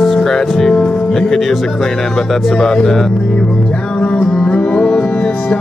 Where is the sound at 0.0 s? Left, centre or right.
Centre.